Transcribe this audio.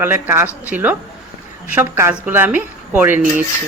সকালে কাজ ছিল, সব কাজগুলো আমি করে নিয়েছি।